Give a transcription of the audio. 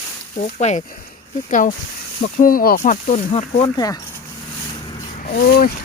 ปลูกไว้คือเก่า บักฮุ่งออกฮอดต้นฮอดโคนค่ะ โอ้ย